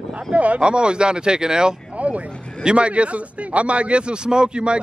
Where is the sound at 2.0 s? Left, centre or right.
Right.